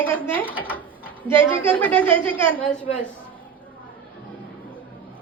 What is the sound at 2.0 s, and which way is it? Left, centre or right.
Speech, right.